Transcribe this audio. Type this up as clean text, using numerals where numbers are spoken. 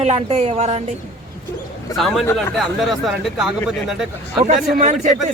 అంటే ఎవరండి? సామాన్యులు అంటే అందరు వస్తారండి. కాకపోతే ఏంటంటే ఒక సుమన్ శెట్టి.